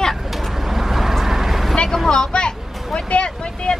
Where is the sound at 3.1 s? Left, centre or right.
Left.